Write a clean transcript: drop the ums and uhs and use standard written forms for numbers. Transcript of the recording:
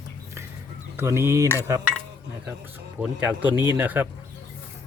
ตัวนี้นะครับ ผลจากตัวนี้นะครับ